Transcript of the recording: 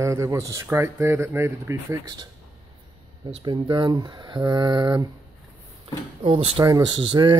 There was a scrape there that needed to be fixed. That's been done. All the stainless is there.